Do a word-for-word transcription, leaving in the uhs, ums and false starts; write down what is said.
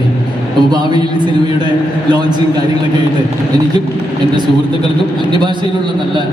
അപ്പോൾ ഭാവിയിൽ സിനിമയുടെ ലോഞ്ചിങ് കാര്യങ്ങളൊക്കെ ആയിട്ട് എനിക്കും എന്റെ സുഹൃത്തുക്കൾക്കും അന്യഭാഷയിലുള്ള നല്ല.